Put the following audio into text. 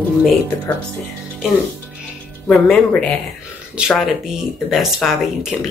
Made the person. And remember that. Try to be the best father you can be.